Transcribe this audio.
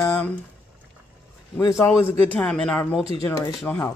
It's always a good time in our multi-generational house.